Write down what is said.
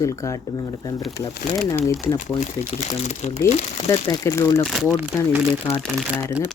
காட்டும் எங்களோட மெம்பர் கிளப்பில் நாங்கள் எத்தனை பாயிண்ட்ஸ் வச்சுருக்கோம்னு சொல்லி. இந்த பேக்கெட்டில் உள்ள கோட் தான் இதில் காட்டுறோம் பாருங்கள்.